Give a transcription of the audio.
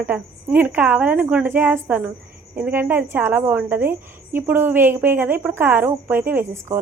నేను కావాలని గుండ చేస్తాను, ఎందుకంటే అది చాలా బాగుంటుంది. ఇప్పుడు వేగిపోయాయి కదా, ఇప్పుడు కారం ఉప్పు అయితే వేసేసుకోవాలి.